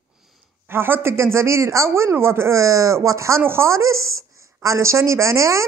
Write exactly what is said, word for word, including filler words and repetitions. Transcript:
هحط الجنزبيل الأول واطحنه خالص علشان يبقى ناعم.